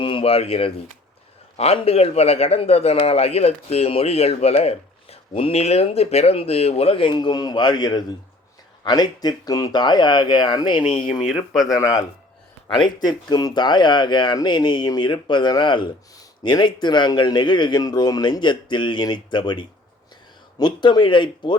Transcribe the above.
வாழ்கிறது. ஆண்டுகள் பல கடந்ததனால் அகிலத்து மொழிகள் பல உன்னிலிருந்து பிறந்து உலகெங்கும் வாழ்கிறது. அனைத்திற்கும் தாயாக அன்னை நீயும் இருப்பதனால், அனைத்திற்கும் தாயாக அன்னை நீயும் இருப்பதனால் நினைத்து நாங்கள் நெகிழுகின்றோம் நெஞ்சத்தில் இனித்தபடி. முத்தமிழைப்.